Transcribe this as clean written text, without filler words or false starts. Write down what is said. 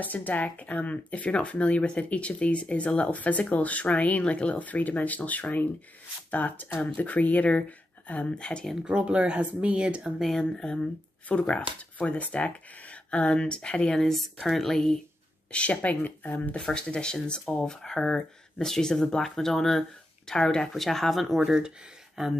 Deck, if you're not familiar with it, each of these is a little physical shrine, like a little three-dimensional shrine that the creator, Hettienne Grobler, has made and then photographed for this deck. And Hettienne is currently shipping the first editions of her Mysteries of the Black Madonna tarot deck, which I haven't ordered.